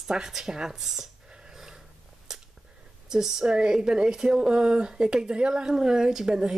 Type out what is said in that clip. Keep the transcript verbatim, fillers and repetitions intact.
Start gaat. Dus uh, ik ben echt heel, uh, ik kijk er heel erg naar uit. Ik ben er